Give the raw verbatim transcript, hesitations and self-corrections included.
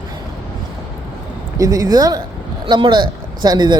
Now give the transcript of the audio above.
இது இதுதான் நம்மளோட சான்றிதழ்.